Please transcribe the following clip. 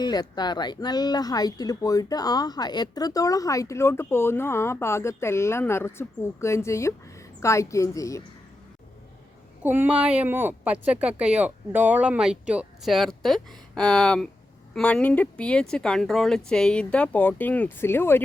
എത്താറായി. നല്ല ഹൈറ്റിൽ പോയിട്ട് എത്രത്തോളം ഹൈറ്റിലോട്ട് പോകുന്നോ ആ ഭാഗത്തെല്ലാം നിറച്ച് പൂക്കുകയും ചെയ്യും, കായ്ക്കുകയും ചെയ്യും. കുമ്മായമോ പച്ചക്കക്കയോ ഡോളമൈറ്റോ ചേർത്ത് മണ്ണിന്റെ pH control ചെയ്ത പോട്ടിംഗ് മിക്സിൽ ഒരു